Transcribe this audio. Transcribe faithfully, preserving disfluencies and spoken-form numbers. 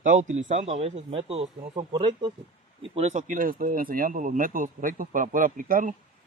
Está utilizando a veces métodos que no son correctos y por eso aquí les estoy enseñando los métodos correctos para poder aplicarlo.